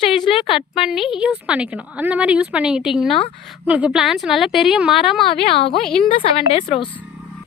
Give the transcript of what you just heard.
ஸ்டேஜ்லேயே cut பண்ணி use பண்ணிக்கணும். அந்த மாதிரி யூஸ் பண்ணிக்கிட்டிங்கன்னா உங்களுக்கு பிளான்ட்ஸ் நல்லா பெரிய மரமாகவே ஆகும் இந்த 7 டேஸ் ரோஸ்.